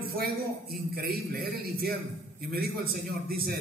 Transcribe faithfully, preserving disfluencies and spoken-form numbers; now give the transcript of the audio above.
Fuego increíble, era el infierno. Y me dijo el Señor, dice.